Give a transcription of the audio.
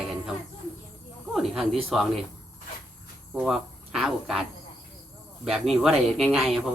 กันครับ โอ้นี่ครั้งที่สองนี่ เพราะว่าหาโอกาส แบบนี้ว่าได้ง่ายๆเพราะ